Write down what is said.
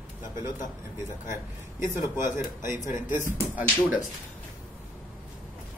La pelota empieza a caer. Y esto lo puedo hacer a diferentes alturas.